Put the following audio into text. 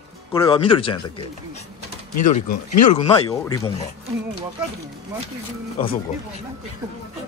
これはみどりちゃんやったっけ？みどりくん、みどりくんないよ、リボンが。うん、わかるもん。あ、そうか。